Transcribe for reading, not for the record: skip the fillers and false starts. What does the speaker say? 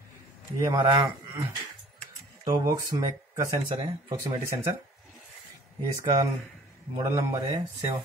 ये हमारा toe box Mac का सेंसर है, प्रॉक्सिमिटी सेंसर। ये इसका मॉडल नंबर है।